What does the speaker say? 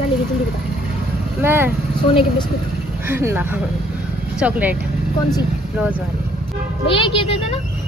लेगी जल्दी बता। मैं सोने के बिस्कुट ना, चॉकलेट। कौन सी? रोज वाली। भैया ये दे देना।